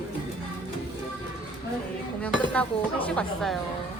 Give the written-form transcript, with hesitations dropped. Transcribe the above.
네, 공연 끝나고 회식 왔어요.